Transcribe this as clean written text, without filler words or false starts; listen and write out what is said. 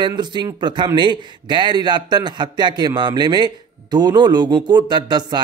सुरेंद्र सिंह प्रथम ने गैर इरादतन हत्या के मामले में दोनों लोगों को 10-10 साल।